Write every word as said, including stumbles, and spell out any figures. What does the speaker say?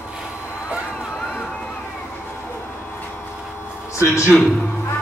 C'est Dieu.